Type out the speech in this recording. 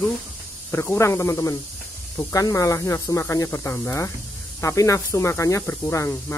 Berkurang teman-teman. Bukan malah nafsu makannya bertambah, tapi nafsu makannya berkurang.